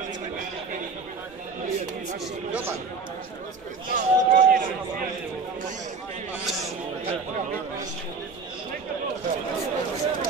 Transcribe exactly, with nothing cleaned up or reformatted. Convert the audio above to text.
Dobar.